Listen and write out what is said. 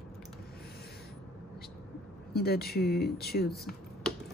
Need to choose.